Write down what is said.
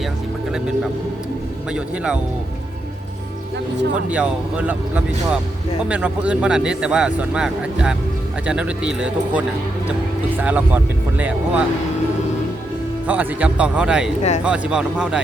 จั่งซี้มันก็เลยเป็นแบบมาอยู่ที่เรา รับผิดชอบ คนเดียวเออรับผิดชอบเพราะแม่นว่าผู้อื่นบ่นั่นเด้แต่ว่าส่วนมากอาจารย์นักดนตรีหรือทุกคนน่ะจะปรึกษาเราก่อนเป็นคนแรก เพราะว่า เขาอาจสิจับต้องเขาได้ ค่ะ เขาอาจสิเว้านำเขาได้